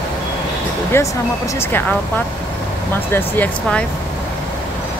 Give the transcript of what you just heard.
Gitu. Dia sama persis kayak Alphard, Mazda CX-5.